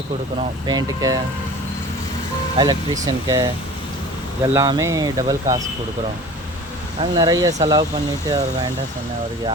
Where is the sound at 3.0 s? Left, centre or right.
Centre.